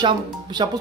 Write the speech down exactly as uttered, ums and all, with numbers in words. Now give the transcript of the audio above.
Și-am, și-a pus.